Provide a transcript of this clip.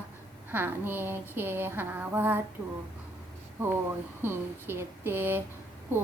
gahane gehavatthumhi khette,